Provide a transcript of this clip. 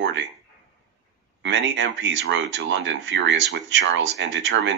Many MPs rode to London furious with Charles and determined.